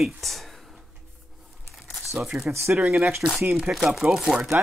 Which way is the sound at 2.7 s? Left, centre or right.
Right.